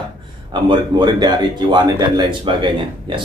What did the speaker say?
murid-murid dari Kiwani dan lain sebagainya. Ya.